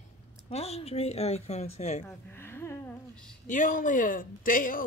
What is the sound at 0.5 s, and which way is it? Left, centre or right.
Speech, left.